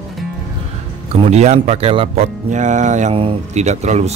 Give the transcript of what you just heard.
Kemudian pakailah potnya yang tidak terlalu besar.